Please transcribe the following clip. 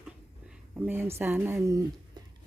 แม่นศาลอัน